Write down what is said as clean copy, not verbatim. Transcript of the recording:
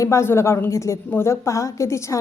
बाजूला काढून घेतलेत. मोदक पहा किती छान.